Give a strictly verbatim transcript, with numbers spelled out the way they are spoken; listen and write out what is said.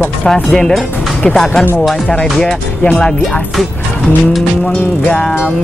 Transgender. Kita akan mewawancarai dia yang lagi asik menggam.